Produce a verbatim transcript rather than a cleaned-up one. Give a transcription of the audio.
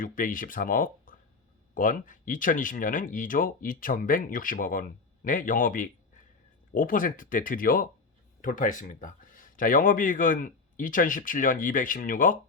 육백이십삼억 원, 이천이십 년은 이조 이천백육십억 원의 영업이익 오 퍼센트대 드디어 돌파했습니다. 자, 영업이익은 이천십칠 년 이백십육억,